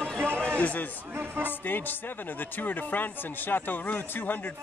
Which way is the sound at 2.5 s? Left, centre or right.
Left.